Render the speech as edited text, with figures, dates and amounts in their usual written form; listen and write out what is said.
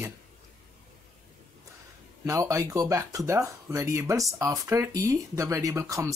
Now I go back to the variables. After E, the variable comes.